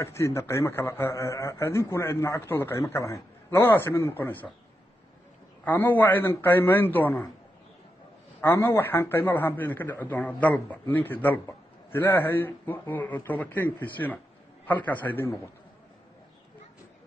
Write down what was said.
Agtiina qaymo kala, adinkuna idna agtooda qaymo ka lahayn. Labadaasay mid noqonaysaa: ama waa idin qaymayn doonaan, ama waxaan qaymo lahaan ba idinka dhici doonaa. Dalba ninkii dalba Ilaahay toobakeenkiisiina halkaas haydiin noqoto.